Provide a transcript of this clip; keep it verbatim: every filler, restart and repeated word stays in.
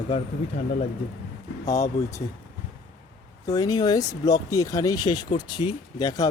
আর খুবই ঠান্ডা লাগছে, হাওয়া বইছে। তো এনিওয়েজ, ব্লগটি এখানেই শেষ করছি, দেখা।